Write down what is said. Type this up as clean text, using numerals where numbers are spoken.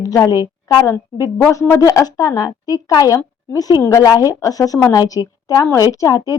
झाले, कारण बिग बॉसमध्ये असताना ती कायम मी सिंगल आहे असंच म्हणायची. त्यामुळे चाहते.